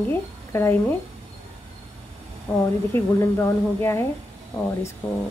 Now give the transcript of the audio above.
कढ़ाई में। और ये देखिए गोल्डन ब्राउन हो गया है और इसको।